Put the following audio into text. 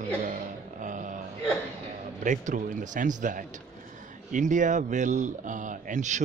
Breakthrough in the sense that India will ensure.